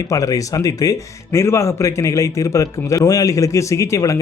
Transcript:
பணிப்பாளரை சந்தித்து நிர்வாக பிரச்சினைகளை தீர்ப்பதற்கு முதல் நோயாளிகளுக்கு சிகிச்சை வழங்க.